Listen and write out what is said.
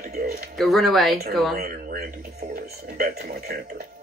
To go. Go run away. Go on. Around and ran through the forest and back to my camper.